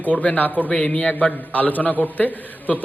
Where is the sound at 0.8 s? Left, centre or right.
Left.